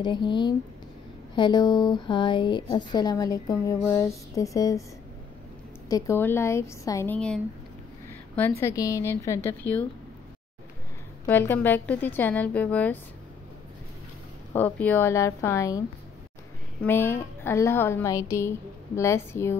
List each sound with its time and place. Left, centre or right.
0.0 s speech: centre
5.9 s a woman's voice: centre
11.2 s a woman's voice: centre
14.5 s a woman's voice: centre
16.8 s a woman's voice: centre